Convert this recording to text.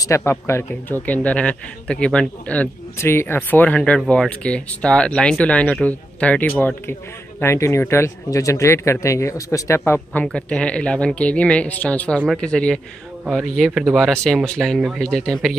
Step up करके, जो कि अंदर हैं तकरीबन 400 वाट्स के star line to line और 230 वाट के line to neutral जो जनरेट करते हैं, ये उसको स्टेप अप हम करते हैं 11 kV में इस ट्रांसफार्मर के ज़रिए, और ये फिर दोबारा सेम उस लाइन में भेज देते हैं। फिर।